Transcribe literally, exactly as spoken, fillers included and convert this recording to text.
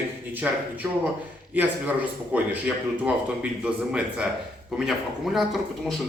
Ні черг, нічого. І я собі зараз вже спокійний, що я підготував автомобіль до зими, це поміняв акумулятор, тому що.